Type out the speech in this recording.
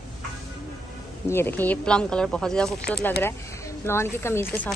ये देखें, ये प्लम कलर बहुत ज़्यादा खूबसूरत लग रहा है लॉन की कमीज़ के साथ।